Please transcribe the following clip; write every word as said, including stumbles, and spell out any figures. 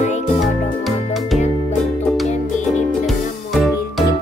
Naik odong-odong yang bentuknya mirip dengan mobil jeep.